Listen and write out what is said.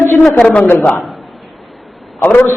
சின்ன கர்மங்கள் தான். அவர் ஒரு